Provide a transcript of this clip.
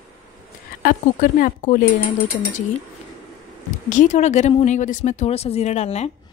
अब कुकर में आपको ले लेना है 2 चम्मच घी। घी थोड़ा गर्म होने के बाद इसमें थोड़ा सा ज़ीरा डालना है।